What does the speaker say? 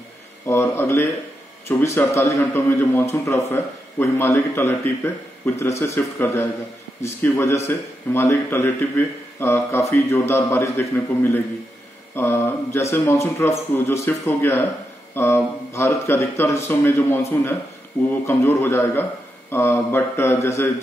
और अगले 24 से 48 घंटों में जो मानसून ट्रफ है वो हिमालय की तलहटी पे पूरी तरह से शिफ्ट कर जाएगा, जिसकी वजह से हिमालय की तलहटी पे काफी जोरदार बारिश देखने को मिलेगी। जैसे मानसून ट्रफ जो शिफ्ट हो गया है, भारत के अधिकतर हिस्सों में जो मानसून है वो कमजोर हो जाएगा। बट जैसे।